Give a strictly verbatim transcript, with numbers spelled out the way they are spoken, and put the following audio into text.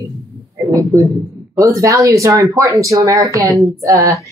We, we, both values are important to American uh,